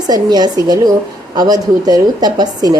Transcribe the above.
ಸನ್ಯಾಸಿಗಳು ಅವಧೂತರು ತಪಸ್ಸಿನ.